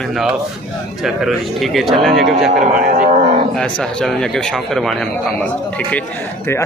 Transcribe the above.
नाफ चेक करो जी, ठीक है। चलें जी अग्गें चेक करवाने जी, ऐसा चलें जी अग्गें शौक करवाने मुकम्मल, ठीक है। ते।